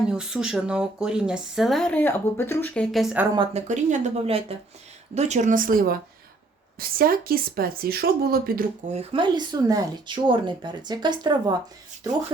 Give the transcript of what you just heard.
Сушеного коріння з селери або петрушки, якесь ароматне коріння додавайте до чорнослива. Всякі спеції, що було під рукою, хмелі сунелі, чорний перець, якась трава, трохи.